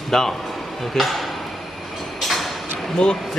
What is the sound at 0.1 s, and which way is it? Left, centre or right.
Speech, centre.